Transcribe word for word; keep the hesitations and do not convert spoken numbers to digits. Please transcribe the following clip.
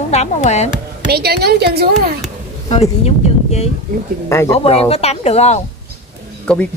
Tắm không em? Mẹ cho nhúng chân xuống rồi. Thôi chị nhúng chân chi? Ủa Ai giặt đồ? Em có tắm được không? Có biết.